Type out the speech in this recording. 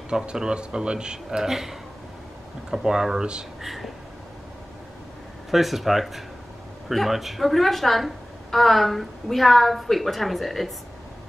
Off to the West Village at a couple hours. Place is packed, pretty much. We're pretty much done. We have, wait, what time is it? It's